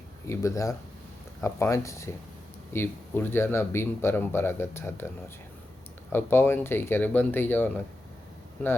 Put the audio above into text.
એ બધા આ પાંચ છે એ ઉર્જાના બિન પરંપરાગત સાધનો છે. હવે પવન છે એ ક્યારે બંધ થઈ જવાનો? ના.